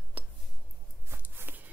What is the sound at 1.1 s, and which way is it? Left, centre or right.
Walk, right.